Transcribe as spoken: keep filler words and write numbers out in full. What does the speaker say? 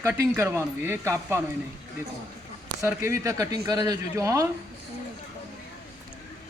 Cutting કરવાનું, એ કાપવાનું એને. દેખો, સર કેવી રીતે કટિંગ કરે છે, જોજો. હા.